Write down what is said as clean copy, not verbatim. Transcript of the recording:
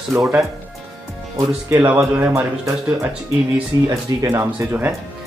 Slot है। और इसके अलावा जो है हमारे पास test HEVC HD के नाम से जो है।